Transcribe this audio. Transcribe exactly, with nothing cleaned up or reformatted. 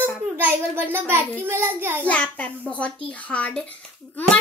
Screw driver वरना battery में लग जाएगा। फ्लैप है, बहुत ही हार्ड।